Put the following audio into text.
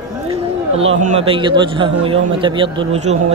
اللهم بيض وجهه يوم تبيض الوجوه.